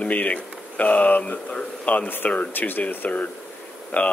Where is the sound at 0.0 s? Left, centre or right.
Left.